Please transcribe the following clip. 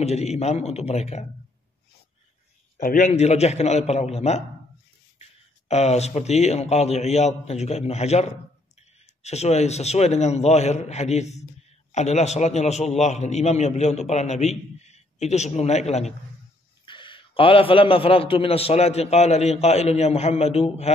Menjadi imam untuk mereka. Tapi yang dirajahkan oleh para ulama seperti Al-Qadhi Iyad dan juga Ibnu Hajar, sesuai dengan zahir hadis adalah salatnya Rasulullah dan imamnya beliau untuk para nabi itu sebelum naik ke langit. Qala falamma faraghtu min as-salati qala li qailun ya Muhammadu.